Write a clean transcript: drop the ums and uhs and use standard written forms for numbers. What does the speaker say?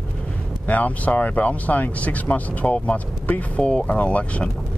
Now, I'm sorry, but I'm saying 6 months to 12 months before an election.